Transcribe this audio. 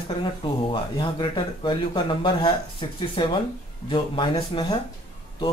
करेंगे 2 होगा। यहाँ ग्रेटर वैल्यू का नंबर है 67 जो माइनस में है, तो।